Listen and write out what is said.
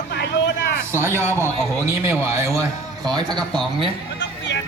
สยบอกโอ้โหงี้ไม่ไหวเว้ยขออีกสักกระป๋องเนี่ย